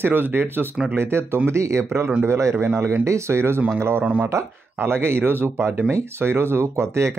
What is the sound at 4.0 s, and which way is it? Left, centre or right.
Speech, right.